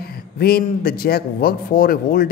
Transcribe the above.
When the Jack worked for a whole